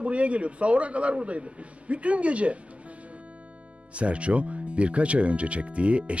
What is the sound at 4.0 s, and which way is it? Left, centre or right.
A man's voice, right.